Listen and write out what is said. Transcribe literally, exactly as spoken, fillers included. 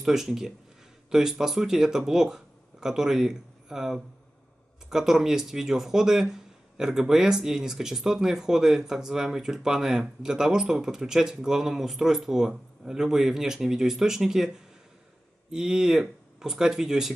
Источники. То есть, по сути, это блок, который, в котором есть видеовходы, эр гэ бэ эс и низкочастотные входы, так называемые тюльпаны, для того, чтобы подключать к головному устройству любые внешние видеоисточники и пускать видеосигналы.